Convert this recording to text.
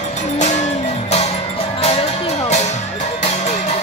আরতি হবে।